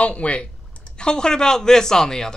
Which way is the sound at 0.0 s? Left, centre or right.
Left.